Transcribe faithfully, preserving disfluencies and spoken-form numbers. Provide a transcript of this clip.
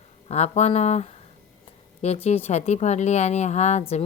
आपण याची छाती फाडली आणि हा जमीन.